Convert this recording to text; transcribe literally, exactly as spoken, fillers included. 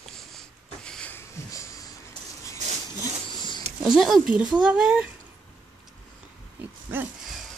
Doesn't it look beautiful out there? Like, really?